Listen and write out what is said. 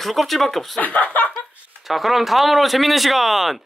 귤 껍질밖에 없음. 자, 그럼 다음으로 재밌는 시간.